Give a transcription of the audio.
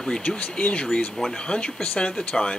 Reduce injuries 100% of the time.